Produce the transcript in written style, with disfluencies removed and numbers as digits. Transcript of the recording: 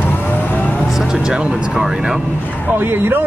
Such a gentleman's car, you know? Oh yeah, you don't.